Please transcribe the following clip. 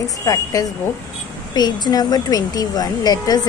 Practice book, page number 21. Let us